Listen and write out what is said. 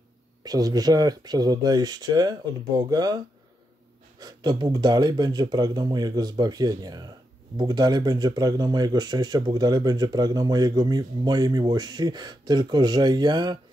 Przez grzech, przez odejście od Boga, to Bóg dalej będzie pragnął mojego zbawienia. Bóg dalej będzie pragnął mojego szczęścia, Bóg dalej będzie pragnął mojej miłości, tylko że ja